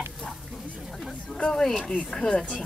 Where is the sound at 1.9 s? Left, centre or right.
Left.